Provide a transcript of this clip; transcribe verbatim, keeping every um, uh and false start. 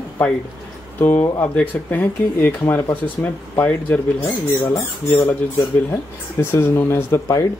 Pied. तो आप देख सकते हैं कि एक हमारे पास इसमें पाइड जर्बिल है, ये वाला ये वाला जो जर्बिल है, this is known as the pied.